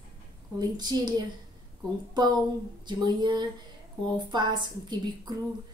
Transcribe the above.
Com lentilha, com pão de manhã, com alface, com quibe cru.